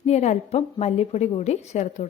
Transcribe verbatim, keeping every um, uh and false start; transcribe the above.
ഇനി ഒരല്പം മല്ലിപ്പൊടി കൂടി ചേർത്ത്.